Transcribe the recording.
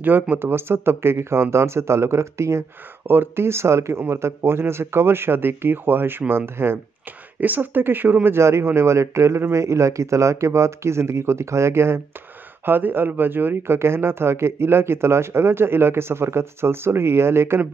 जो एक मुतवस्सित तबके के ख़ानदान से ताल्लुक़ रखती हैं और 30 साल की उम्र तक पहुंचने से कबल शादी की ख्वाहिशमंद हैं। इस हफ्ते के शुरू में जारी होने वाले ट्रेलर में इला की तलाक के बाद की ज़िंदगी को दिखाया गया है। हादी अल बाजौरी का कहना था कि इला की तलाश अगरचे इला के सफ़र का तसलसल ही है, लेकिन।